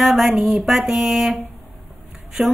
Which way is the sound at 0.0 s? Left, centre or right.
Centre.